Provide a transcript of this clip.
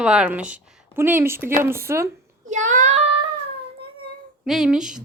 Varmış. Bu neymiş biliyor musun? Ya. Neymiş?